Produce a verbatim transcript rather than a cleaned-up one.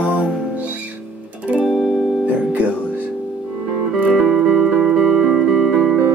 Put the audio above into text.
There it goes.